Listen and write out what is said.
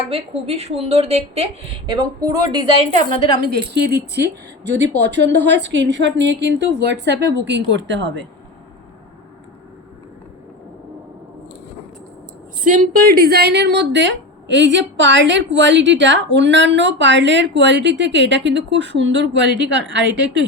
থাকবে, খুবই সুন্দর দেখতে এবং পুরো ডিজাইনটা আপনাদের আমি দেখিয়ে দিচ্ছি। যদি পছন্দ হয় স্ক্রিনশট নিয়ে কিন্তু হোয়াটসঅ্যাপে বুকিং করতে হবে। সিম্পল ডিজাইনের মধ্যে এই যে পার্লের কোয়ালিটিটা অন্যান্য পার্লের কোয়ালিটি থেকে এটা কিন্তু খুব সুন্দর কোয়ালিটি, কারণ আর এটা একটু।